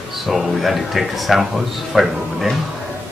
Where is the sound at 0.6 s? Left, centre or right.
Centre.